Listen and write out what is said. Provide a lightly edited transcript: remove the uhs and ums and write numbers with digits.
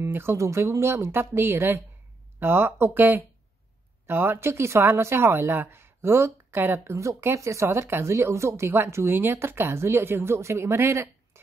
Không dùng Facebook nữa, mình tắt đi ở đây. Đó, ok. Đó, trước khi xóa nó sẽ hỏi là gỡ cài đặt ứng dụng kép sẽ xóa tất cả dữ liệu ứng dụng, thì các bạn chú ý nhé, tất cả dữ liệu trên ứng dụng sẽ bị mất hết đấy.